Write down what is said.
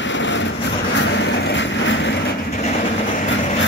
(no speech)